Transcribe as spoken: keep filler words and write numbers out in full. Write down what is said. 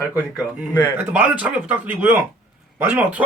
갈 거니까. 네. 음, 하여튼 많은 참여 부탁드리고요. 마지막으로.